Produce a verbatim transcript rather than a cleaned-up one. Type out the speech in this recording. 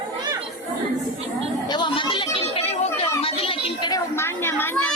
ಯವ್ವ, ಮೊದಲಕ್ಕಿನ ಕಡೆ ಹೋಗ್ಯವ, ಮೊದಲಕ್ಕಿನ ಕಡೆ ಹೋಗಿ. ಮಾನ್ಯ ಮಾನ್ಯ.